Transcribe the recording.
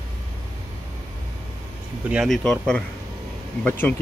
बुनियादी तौर पर बच्चों के।